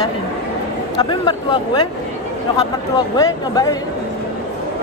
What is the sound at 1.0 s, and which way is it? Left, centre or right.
Speech, centre.